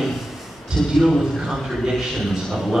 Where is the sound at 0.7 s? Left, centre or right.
Centre.